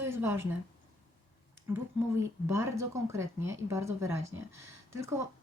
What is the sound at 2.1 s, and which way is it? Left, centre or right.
Speech, centre.